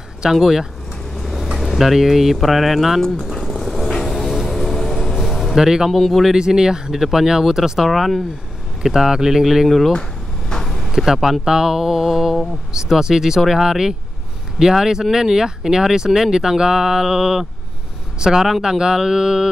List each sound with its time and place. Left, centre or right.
0.2 s speech: centre
1.1 s speech: centre
3.3 s vehicle: centre
5.1 s a sound: centre
5.9 s speech: centre
6.3 s speech: centre
8.8 s speech: centre
9.7 s speech: centre
10.5 s vehicle: centre
11.1 s speech: centre